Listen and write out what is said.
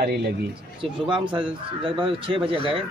लगी। जब सुबह हम लगभग 6 बजे गए।